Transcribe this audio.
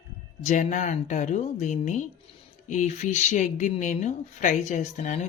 జన అంటారు దీన్ని. ఈ ఫిష్ ఎగ్ నేను ఫ్రై చేస్తున్నాను.